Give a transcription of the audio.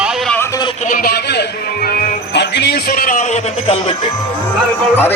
1000 ஆண்டுகளுக்கு முன்பாக அக்னீஸ்வரர் ஆலயம் என்று கல்வெட்டு. அதை